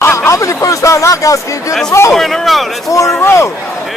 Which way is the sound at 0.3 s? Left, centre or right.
Left.